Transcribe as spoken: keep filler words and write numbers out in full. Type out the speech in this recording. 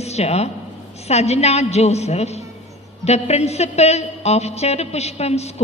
Sister Sajna Joseph, the principal of Cherupushpam School.